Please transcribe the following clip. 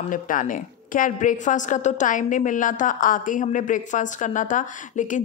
निपटाने। खैर ब्रेकफास्ट का तो टाइम नहीं मिलना था, आके ही हमने ब्रेकफास्ट करना था, लेकिन।